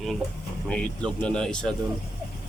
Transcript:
Yun, may itlog na isa doon.